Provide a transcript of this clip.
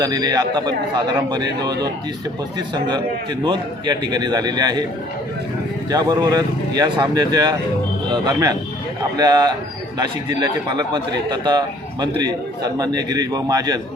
झालेली आहे. आत्तापर्यंत साधारणपणे जवळजवळ 30 ते 35 संघाची नोंद या ठिकाणी झालेली आहे. त्याबरोबरच या सामन्याच्या दरम्यान आपल्या नाशिक जिल्ह्याचे पालकमंत्री तथा मंत्री सन्माननीय गिरीशभाऊ महाजन.